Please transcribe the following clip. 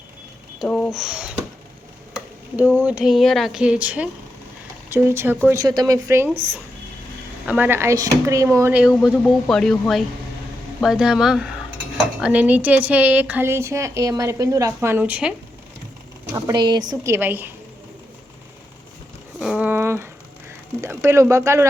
તો દૂધ અહીંયા રાખીએ છીએ. જોઈ શકો છો તમે ફ્રેન્ડ્સ, અમારા આઈસ્ક્રીમો ને એવું બધું બહુ પડ્યું હોય બધામાં. અને નીચે છે એ ખાલી છે, એ અમારે પેલું રાખવાનું છે, આપણે શું કહેવાય, પેલું બકાલું.